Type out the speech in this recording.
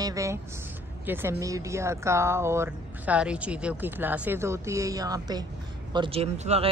हुए, जैसे मीडिया का और सारी चीज़ों की क्लासेस होती है यहाँ पे और जिम्स वगैरह।